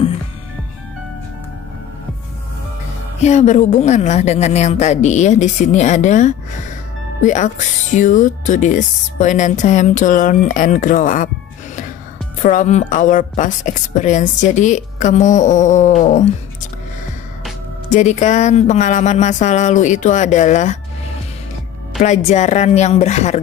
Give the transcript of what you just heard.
Ya, berhubunganlah dengan yang tadi ya. Di sini ada "We ask you to this point in time to learn and grow up from our past experience." Jadi kamu jadikan pengalaman masa lalu itu adalah pelajaran yang berharga.